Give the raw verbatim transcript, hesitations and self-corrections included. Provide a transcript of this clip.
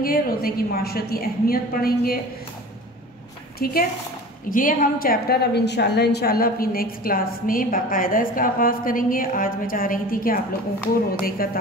रोज़े की माशरती अहमियत पढ़ेंगे, ठीक है। ये हम चैप्टर अब इंशाल्लाह इंशाल्लाह अपनी नेक्स्ट क्लास में बाकायदा इसका आगाज़ करेंगे। आज मैं चाह रही थी कि आप लोगों को रोज़े का।